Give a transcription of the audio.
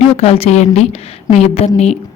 Call చేయండి మీ ఇద్దరిని.